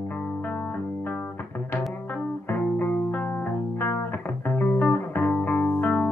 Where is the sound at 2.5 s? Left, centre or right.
Left.